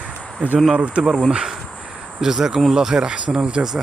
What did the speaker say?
এজন্য আর উঠতে পারবো না। জাযাকুমুল্লাহ খায়ের, আহসানাল জাযা।